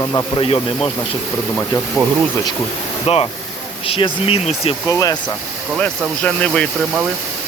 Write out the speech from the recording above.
На прийомі можна щось придумати. От погрузочку. Да, ще з мінусів колеса. Колеса вже не витримали.